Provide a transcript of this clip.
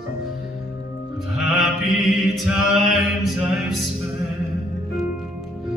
Of happy times I've spent.